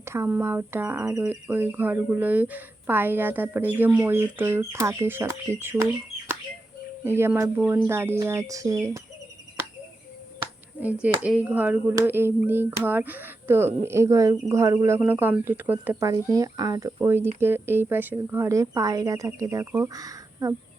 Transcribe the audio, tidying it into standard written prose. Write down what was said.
ঠাম্মা ওটা। আর ওই ঘরগুলোয় পায়রা, তারপরে এই যে ময়ূর টয়ূর থাকে সব কিছু। এই যে আমার বোন দাঁড়িয়ে আছে। এই যে এই ঘরগুলো এমনি ঘর, তো এই ঘরগুলো এখনও কমপ্লিট করতে পারিনি। আর ওইদিকে এই পাশের ঘরে পায়রা থাকে দেখো।